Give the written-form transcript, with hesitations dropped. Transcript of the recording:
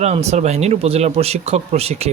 Answer বাহিনীর উপজেলা প্রশিক্ষক।